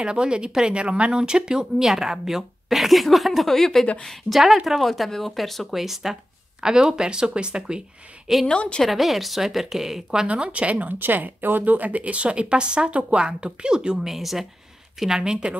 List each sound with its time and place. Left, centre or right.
0.0 s speech: centre
6.6 s speech: centre
8.5 s a woman's voice: centre
8.8 s speech: centre
10.2 s a woman's voice: right